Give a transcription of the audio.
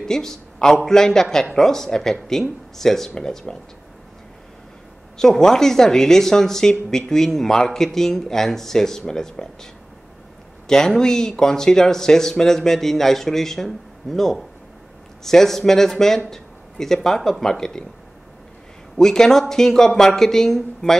Outline the factors affecting sales management. So, what is the relationship between marketing and sales management? Can we consider sales management in isolation? No. Sales management is a part of marketing. We cannot think of marketing.